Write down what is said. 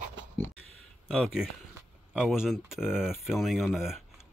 Okay, I wasn't filming on a